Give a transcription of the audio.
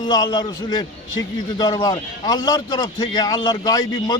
আল্লাহ রসুলের স্বীকৃত দরবার, আল্লাহর তরফ থেকে আল্লাহর গায়েবী।